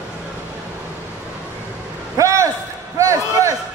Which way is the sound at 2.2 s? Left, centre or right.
Right.